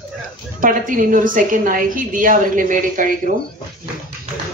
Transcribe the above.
படத்தின் இன்னொரு செகண்ட் நாயகி தியா அவர்களை மேடைக்கு அழைக்கிறோம்.